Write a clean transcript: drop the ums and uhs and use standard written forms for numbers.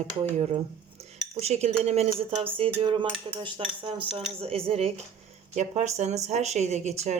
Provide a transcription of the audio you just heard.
Koyuyorum. Bu şekilde denemenizi tavsiye ediyorum arkadaşlar. Sarımsağınızı ezerek yaparsanız her şeyde geçer.